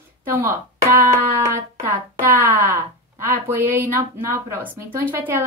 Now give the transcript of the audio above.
Então, ó, tá, tá, tá. Tá? Apoiei na próxima. Então, a gente vai ter ela.